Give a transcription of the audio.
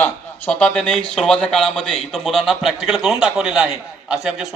स्वतः त्यांनी सुरुवातीच्या काळामध्ये इथं मुलांना प्रॅक्टिकल करून दाखवलेलं आहे. असे आमचे.